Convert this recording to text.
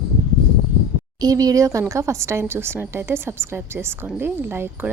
ఈ వీడియో కనుక first time చూసినట్టయితే సబ్స్క్రైబ్ చేసుకోండి, లైక్ కూడా.